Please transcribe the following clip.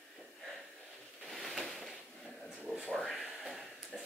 That's a little far.